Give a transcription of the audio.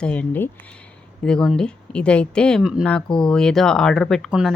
అండి. ఇదిగోండి, ఇదైతే నాకు ఏదో ఆర్డర్ పెట్టుకున్నాను.